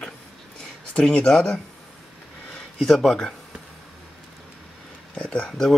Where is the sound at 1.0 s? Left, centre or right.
Left.